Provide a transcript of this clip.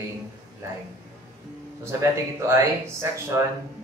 Line. So sabi natin ito ay section.